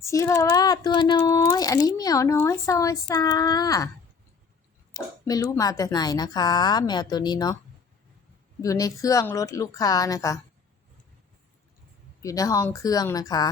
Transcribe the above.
ชิวาว่าตัวน้อย อันนี้เหมียวน้อยซอยซา ไม่รู้มาแต่ไหนนะคะ แมวตัวนี้เนาะ อยู่ในเครื่องรถลูกค้านะคะ อยู่ในห้องเครื่องนะคะ